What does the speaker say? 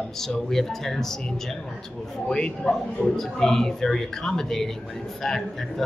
So we have a tendency in general to avoid or to be very accommodating when in fact that